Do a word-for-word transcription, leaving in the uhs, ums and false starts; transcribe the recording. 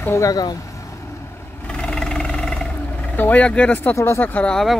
हो गया काम। तो भाई आगे रास्ता थोड़ा सा ख़राब है।